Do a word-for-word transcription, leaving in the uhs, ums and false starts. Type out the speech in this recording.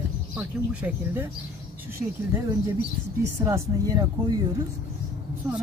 Bakın bu şekilde. Şu şekilde önce bir, bir sırasını yere koyuyoruz. Sonra